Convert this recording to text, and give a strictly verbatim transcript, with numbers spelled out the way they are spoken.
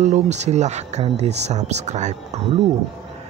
Belum, silahkan di subscribe dulu.